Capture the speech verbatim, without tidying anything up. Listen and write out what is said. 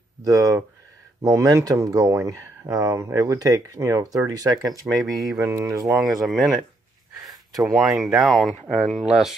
the momentum going. Um, it would take, you know, thirty seconds, maybe even as long as a minute to wind down, unless